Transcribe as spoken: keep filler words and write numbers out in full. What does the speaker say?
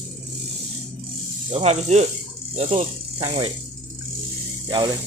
เดี๋ยวพาไปซื้อ เดี๋ยวโทษทางไว้ เดี๋ยวเอาเลย